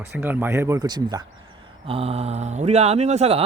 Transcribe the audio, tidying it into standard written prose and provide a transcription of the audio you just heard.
생각을 많이 해볼 것입니다. 우리가 암행어사가